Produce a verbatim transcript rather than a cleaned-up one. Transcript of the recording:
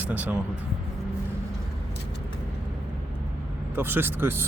Ten samochód. To wszystko jest.